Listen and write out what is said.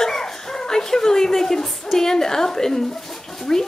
I can't believe they can stand up and reach.